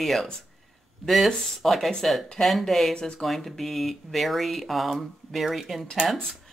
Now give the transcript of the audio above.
Leos, this, like I said, 10 days is going to be very, very intense.